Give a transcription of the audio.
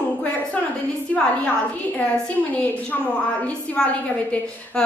Comunque sono degli stivali alti, simili diciamo agli stivali che avete